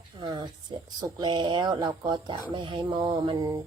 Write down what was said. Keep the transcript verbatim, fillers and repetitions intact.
สุกแล้วเราก็จะไม่ให้หม้อมัน